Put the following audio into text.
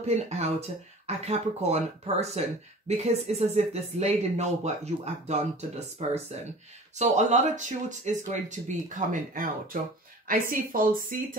Helping out a Capricorn person, because it's as if this lady know what you have done to this person. So a lot of truth is going to be coming out. I see falsity.